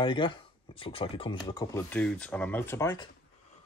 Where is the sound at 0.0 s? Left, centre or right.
Centre.